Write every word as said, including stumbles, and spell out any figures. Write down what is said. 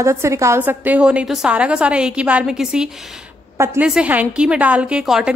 मदद से निकाल सकते हो, नहीं तो सारा का सारा एक ही बार में किसी पतले से हैंकी में डाल के कॉटन।